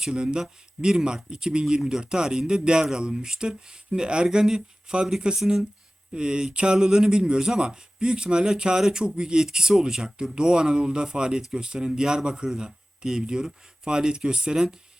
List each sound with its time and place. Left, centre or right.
0.0 s speech: centre